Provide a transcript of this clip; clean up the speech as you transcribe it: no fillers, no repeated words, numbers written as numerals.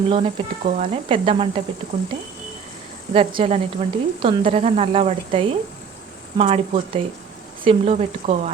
సిమ్లోనే పెట్టుకోవాలి. పెద్ద మంట పెట్టుకుంటే గర్జలు అనేటువంటివి తొందరగా నల్లబడతాయి, మాడిపోతాయి. సిమ్లో పెట్టుకోవాలి.